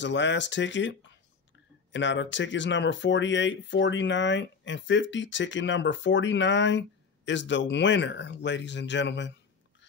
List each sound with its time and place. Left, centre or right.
0.0 s speech: left